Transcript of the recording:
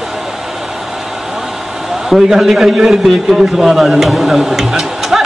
کوئی گل نہیں، کئی واری دیکھ کے جے سواد آ جاندا، ہور گل کوئی۔